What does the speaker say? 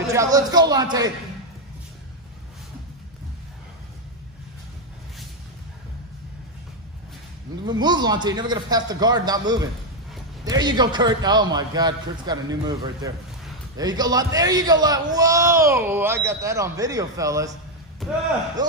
Good job. Let's go, Lonte. Move, Lonte. You're never going to pass the guard not moving. There you go, Kurt. Oh, my God. Kurt's got a new move right there. There you go, Lonte. There you go, Lonte. Whoa. I got that on video, fellas.